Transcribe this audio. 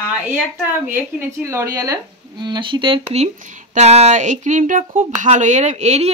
এই একটা কিনেছি লরিয়ালের শীতের ক্রিম। তা এই ক্রিমটা খুব ভালো, এরই।